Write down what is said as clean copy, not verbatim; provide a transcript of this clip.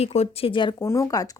করছে যে আর কোনো কাজ।